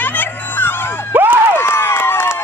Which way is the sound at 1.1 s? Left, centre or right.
Right.